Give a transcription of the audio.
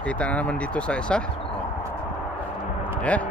Kita na naman dito sa isa. Oh. Yeah.